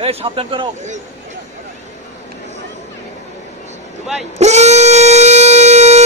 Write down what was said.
এই সাবধান করো।